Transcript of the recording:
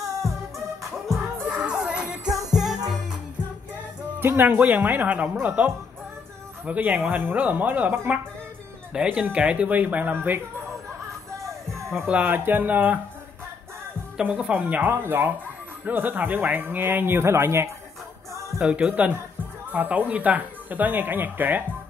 Chức năng của dàn máy nó hoạt động rất là tốt và cái dàn ngoại hình cũng rất là mới, rất là bắt mắt. Để trên kệ tivi bàn làm việc hoặc là trên trong một cái phòng nhỏ gọn, rất là thích hợp cho các bạn nghe nhiều thể loại nhạc, từ trữ tình, hòa tấu guitar cho tới ngay cả nhạc trẻ.